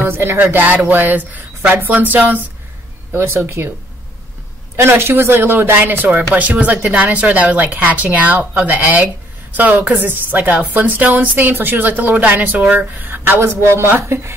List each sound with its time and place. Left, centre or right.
0.1 s speech: right
3.1 s speech: right
4.7 s speech: right
13.6 s speech: right